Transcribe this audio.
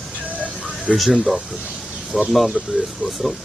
Vision document స్వర్ణ ఆంధ్రప్రదేశ్ కోసం.